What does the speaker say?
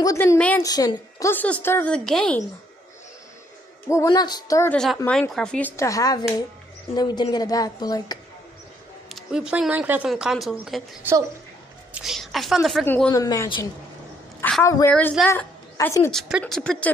Woodland Mansion, close to the start of the game. Well, we're not started at Minecraft. We used to have it, and then we didn't get it back. But like, we were playing Minecraft on console, okay? So, I found the freaking Woodland Mansion. How rare is that? I think it's pretty, pretty,